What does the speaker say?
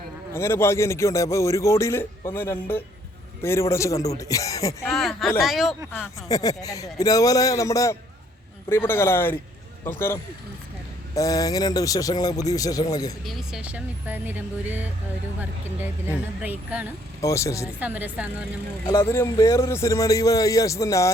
അങ്ങനെ ഭാഗ്യം എനിക്കുണ്ടായി. അപ്പോൾ 1 കോടിയിൽ വന്ന 2 പേര് ഇവിടെ വെച്ച് കണ്ടുമുട്ടി അല്ലേ? പിന്നെ അതുപോലെ നമ്മുടെ പ്രിയപ്പെട്ട കലാകാരി, നമസ്കാരം. എങ്ങനെയുണ്ട് വിശേഷങ്ങൾ, പുതിയ വിശേഷങ്ങളൊക്കെ? പുതിയ വിശേഷം ഇപ്പൊ നിലമ്പൂര് ഒരു വർക്കിന്റെ ഇതിലാണ്, ബ്രേക്കാണ്. ഓ ശരി ശരി. സമരസ എന്ന് പറഞ്ഞ മൂവി. അല്ല, അതിനും വേറൊരു സിനിമയുടെ ഈ ആഴ്ച തന്നെ.